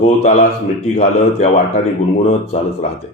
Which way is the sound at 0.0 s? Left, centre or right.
Left.